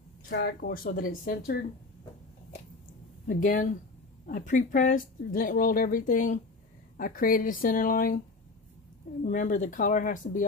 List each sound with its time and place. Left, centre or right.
0.3 s speech: left
3.3 s speech: left
9.2 s speech: left